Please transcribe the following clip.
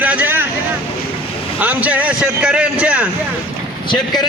राजा, आमच्या ह्या शेतकऱ्यांच्या.